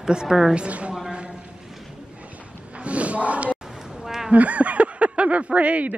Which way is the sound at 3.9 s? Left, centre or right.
Centre.